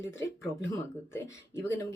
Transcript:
ಇಲ್ಲದಿದ್ರೆ ಪ್ರಾಬ್ಲಮ್ ಆಗುತ್ತೆ. ಇವಾಗ ನಮಗೆ.